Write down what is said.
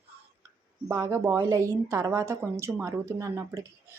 బాగా బాయిల్ అయిన తర్వాత కొంచెం మరుగుతున్నప్పటికీ.